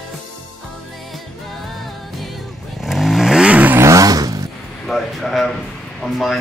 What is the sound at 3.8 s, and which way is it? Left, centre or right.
Vehicle, right.